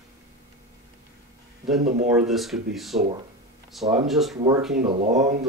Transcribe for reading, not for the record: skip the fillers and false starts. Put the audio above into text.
then the more this could be sore. So I'm just working along the